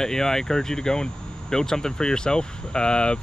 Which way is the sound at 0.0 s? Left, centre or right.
Centre.